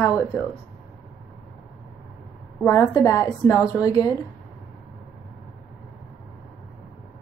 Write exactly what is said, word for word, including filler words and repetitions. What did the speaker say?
How it feels. Right off the bat, it smells really good.